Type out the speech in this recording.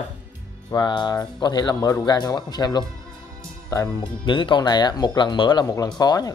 Và có thể là mở ruột gan cho các bác cùng xem luôn. Tại những cái con này á, một lần mở là một lần khó nha.